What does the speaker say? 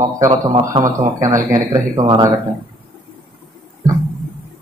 മഗ്ഫിറത്തും മർഹമത്തും ഒക്കെ നൽകി അനുഗ്രഹിക്കുമാറാകട്ടെ.